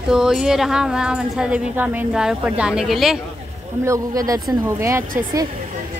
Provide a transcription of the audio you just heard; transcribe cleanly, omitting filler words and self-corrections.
तो ये रहा माँ मनसा देवी का मेन द्वार पर जाने के लिए। हम लोगों के दर्शन हो गए हैं अच्छे से।